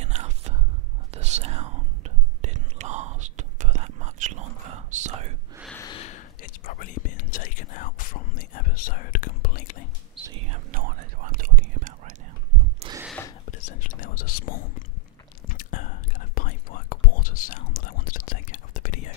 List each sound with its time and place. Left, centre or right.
0.0 s whispering: right
5.8 s whispering: left
10.2 s whispering: right
13.2 s whispering: left